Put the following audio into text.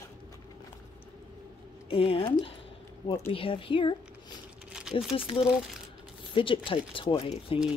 And what we have here is this little fidget type toy thingy.